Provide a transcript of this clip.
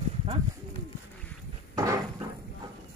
ฮะ